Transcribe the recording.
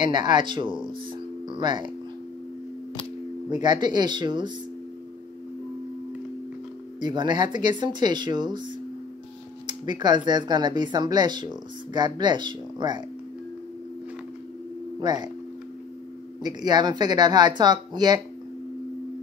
And the I choose. Right. We got the issues. You're going to have to get some tissues because there's going to be some bless yous. God bless you. Right. Right. You haven't figured out how I talk yet?